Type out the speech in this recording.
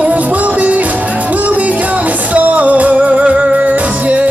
We'll become stars, yeah.